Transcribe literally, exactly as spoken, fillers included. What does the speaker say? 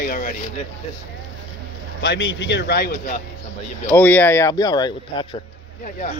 Already. This, this. But I mean, if you get a ride with uh, somebody, you'll be okay. Oh, yeah, yeah, I'll be all right with Patrick. Yeah, yeah.